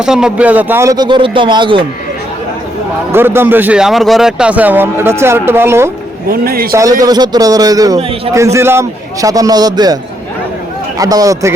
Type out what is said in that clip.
95,000, তাহলে তো গরুর দাম আগুন, গরুর দাম বেশি। আমার ঘরে একটা আছে এমন, এটা হচ্ছে আরেকটু ভালো, তাহলে তবে 70,000 হয়ে যাবো। কিনছিলাম 57,000 দিয়ে আড্ডা বাজার থেকে।